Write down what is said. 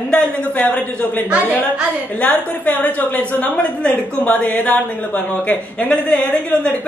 എന്തായാലും നിങ്ങൾക്ക് favourite chocolate, എല്ലാവർക്കും ഒരു favourite chocolate. So നമ്മൾ ഇതിന്ന് എടുക്കുമ്പോ അത് ഏതാണ് നിങ്ങൾ പറഞ്ഞു. ഓക്കെ, ഞങ്ങൾ ഇതിൽ ഏതെങ്കിലും ഒന്ന്.